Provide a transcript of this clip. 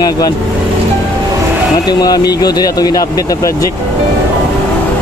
Kuan. Ang ating mga amigo diri atong gina-update na project.